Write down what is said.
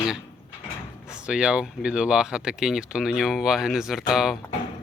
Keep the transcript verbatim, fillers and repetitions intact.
Стояв бідолаха такий, ніхто на нього уваги не звертав.